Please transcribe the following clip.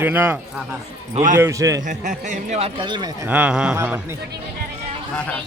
જૂના ભૂદેવ છે. એમને વાત કરેલી મેં. હા. પત્ની.